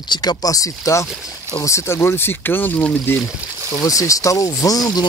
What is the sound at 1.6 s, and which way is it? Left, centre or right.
Speech, left.